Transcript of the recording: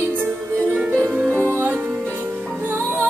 A little bit more than me.